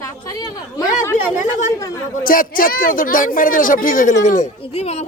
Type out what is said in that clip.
Chat chat করে তোর ডাক মারে দিলে সব ঠিক হয়ে গেল।